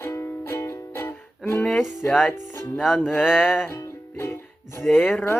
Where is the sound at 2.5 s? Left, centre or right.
Left.